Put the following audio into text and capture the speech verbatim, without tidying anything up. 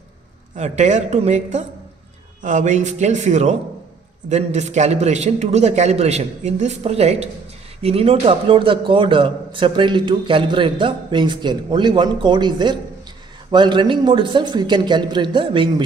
Uh, tare to make the uh, weighing scale zero. Then this calibration, to do the calibration. In this project, you need not to upload the code uh, separately to calibrate the weighing scale. Only one code is there. While running mode itself, you can calibrate the weighing machine.